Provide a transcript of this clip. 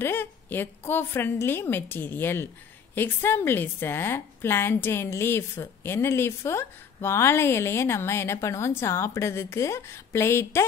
Eco friendly material. Example is a plantain leaf. என்ன leaf? வாழை இலையை நம்ம என்ன பண்ணுவோம்? சாப்பிட்றதுக்கு பிளேட்டை.